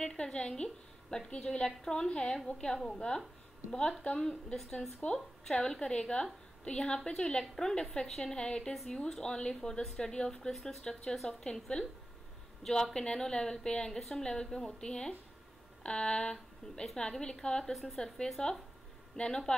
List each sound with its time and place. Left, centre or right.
0.0 s a woman's voice: centre
5.5 s a woman's voice: centre
8.7 s speech: centre
9.0 s speech: centre
11.7 s a woman's voice: left
12.9 s a woman's voice: centre
13.9 s a woman's voice: centre